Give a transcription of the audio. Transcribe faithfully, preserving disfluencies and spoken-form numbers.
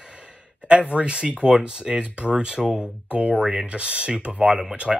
Every sequence is brutal, gory, and just super violent, which I